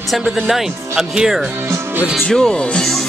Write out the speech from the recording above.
September the 9th, I'm here with Jules.